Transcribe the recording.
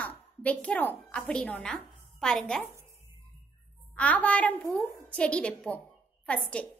வைக்கிறோம் அப்படின்னோன்னா பாருங்க, ஆவாரம் பூ செடி வைப்போம் ஃபஸ்ட்டு.